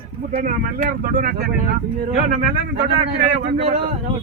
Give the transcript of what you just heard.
ಮತ್ತೆ ನಮ್ಮೆಲ್ಲರೂ ದೊಡ್ಡವರಾಗ್ತೇನೆ. ನಮ್ಮೆಲ್ಲರೂ ದೊಡ್ಡ.